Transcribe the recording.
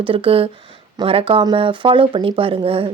கொடுத்துருக்கு. மறக்காமல் ஃபாலோ பண்ணி பாருங்கள்.